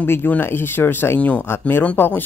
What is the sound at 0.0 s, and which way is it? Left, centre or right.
Speech, left.